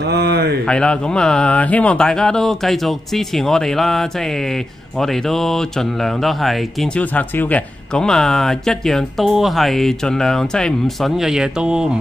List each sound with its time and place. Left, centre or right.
0.0 s speech: right
0.7 s speech: centre